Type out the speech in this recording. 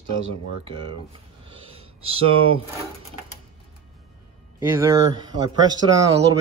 Doesn't work out. So either I pressed it on a little bit.